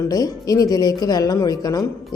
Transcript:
ഇനി ഇതിലേക്ക് വെള്ളം ഒഴിക്കണം.